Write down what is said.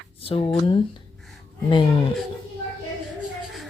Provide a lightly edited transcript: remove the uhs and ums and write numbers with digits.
01